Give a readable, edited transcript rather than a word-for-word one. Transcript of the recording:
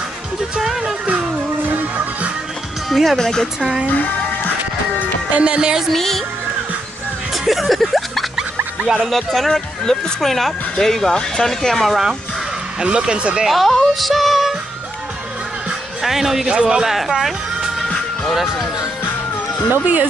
What you trying to do? We having a good time. And then there's me. You gotta look, turn her, lift the screen up. There you go. Turn the camera around and look into there. Oh, shit. I didn't know you could do all that. Oh, that's Novi is.